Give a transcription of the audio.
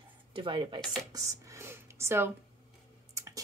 divided by 6. So